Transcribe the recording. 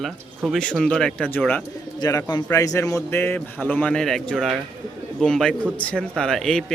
খুবই সুন্দর একটা জোড়া। যারা কম প্রাইসের মধ্যে ভালো মানের এক জোড়া বোম্বাই খুঁজছেন তারা এই।